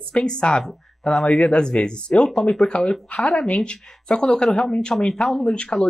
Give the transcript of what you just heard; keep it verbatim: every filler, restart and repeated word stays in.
Dispensável, tá? Na maioria das vezes. Eu tomo hipercalórico raramente, só quando eu quero realmente aumentar o número de calorias.